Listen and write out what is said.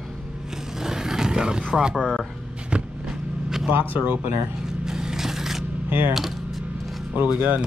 Got a proper boxer opener here. What do we got in